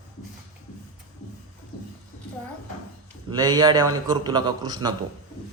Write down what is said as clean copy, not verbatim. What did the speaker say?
लय याड्यावानी करू तुला का कृष्णा तो.